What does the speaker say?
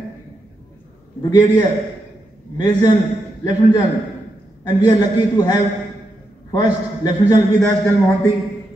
Brigadier, Major General, Lieutenant General, and we are lucky to have first Lieutenant General with us, General Mohanty.